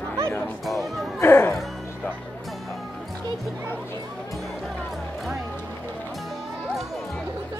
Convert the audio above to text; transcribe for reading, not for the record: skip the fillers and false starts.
部屋の川を下。